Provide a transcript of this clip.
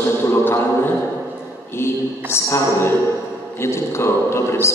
Tu lokalne i wsparły nie tylko dobry.